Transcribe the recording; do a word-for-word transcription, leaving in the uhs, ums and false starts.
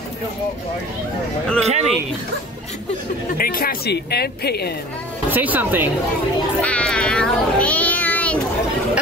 Hello. Kenny. And Cassie and Peyton. Say something. Oh, man.